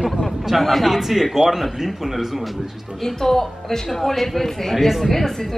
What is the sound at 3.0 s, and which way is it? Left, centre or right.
A woman's voice, centre.